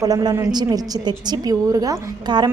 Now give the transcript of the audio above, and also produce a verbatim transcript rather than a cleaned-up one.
పొలంలో నుంచి మిర్చి తెచ్చి ప్యూర్గా కారం.